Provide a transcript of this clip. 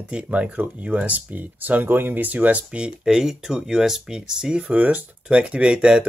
the micro USB. So I'm going with USB A to USB-C first. To activate that,